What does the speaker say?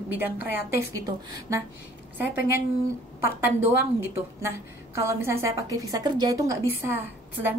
Bidang kreatif gitu. Nah, saya pengen part time doang gitu. Nah, kalau misalnya saya pakai visa kerja itu nggak bisa. Sedangkan